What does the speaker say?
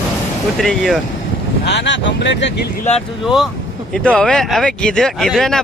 ઉતરી ગયો. ના ના, કમ્પ્લીટ છે, ખીલ ખીલાટ છું જો. એ તો હવે કીધું એના.